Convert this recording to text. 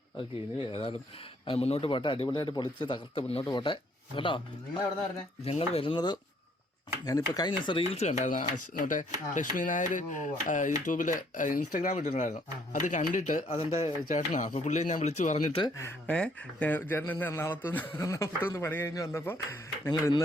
Okay, ഇനി ഏതായാലും മുന്നോട്ട് പോട്ടെ, അടിപൊളിയായിട്ട് പൊളിച്ച് തകർത്ത് മുന്നോട്ട് പോട്ടെ കേട്ടോ. നിങ്ങൾ എവിടെ പറഞ്ഞേ? ഞങ്ങൾ വരുന്നത്, ഞാനിപ്പോൾ കഴിഞ്ഞ ദിവസം റീൽസ് കണ്ടായിരുന്നു, മറ്റേ ലക്ഷ്മി നായർ യൂട്യൂബിൽ ഇൻസ്റ്റാഗ്രാം ഇട്ടിട്ടുണ്ടായിരുന്നു. അത് കണ്ടിട്ട് അതെന്റെ ചേട്ടനാണ്. അപ്പോൾ പുള്ളിയെ ഞാൻ വിളിച്ചു പറഞ്ഞിട്ട് ചേട്ടൻ എന്നെ എറണാകുളത്ത് നിന്ന് പണി കഴിഞ്ഞ് വന്നപ്പോൾ ഞങ്ങൾ ഇന്ന്.